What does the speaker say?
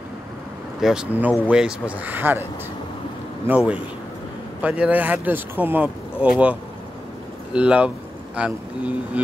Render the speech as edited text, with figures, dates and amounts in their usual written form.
There's no way I supposed to have it. No way. But yet I had this come up over love and.